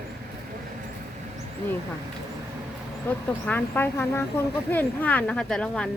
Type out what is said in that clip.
นี่ค่ะ รถก็ผ่านไปผ่านมาคนก็เพ่นพ่านนะคะ แต่ละวัน